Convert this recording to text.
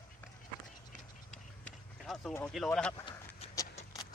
เข้าสู่ของกิโลแล้วครับ